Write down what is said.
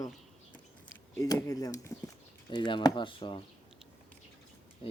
এই যে খেলাম। এই যে আমার 500।